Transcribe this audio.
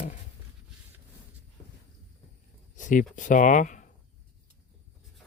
10 สอ